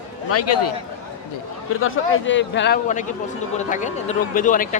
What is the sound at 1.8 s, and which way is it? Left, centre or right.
A man's voice, left.